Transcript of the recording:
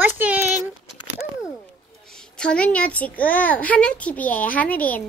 싱! 저는요 지금 하늘TV의 하늘이.